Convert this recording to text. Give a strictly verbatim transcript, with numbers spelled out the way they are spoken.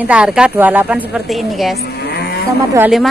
Minta harga dua puluh delapan seperti ini guys. Sama dua puluh lima.